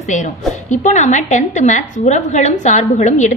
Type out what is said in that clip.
சேரும். இப்போ நாம 10th maths உறவுகளும் சார்புகளும்.